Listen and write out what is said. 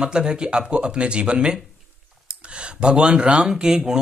मतलब है कि आपको अपने जीवन में भगवान राम के गुणों।